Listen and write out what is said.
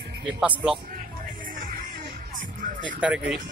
Di pas blok. Ini kita lagi.